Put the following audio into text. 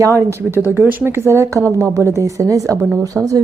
Yarınki videoda görüşmek üzere. Kanalıma abone değilseniz abone olursanız ve